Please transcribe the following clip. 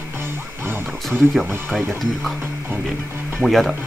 どうなんだろう。そういう時はもう一回やってみるか。このゲーム。もう嫌だ。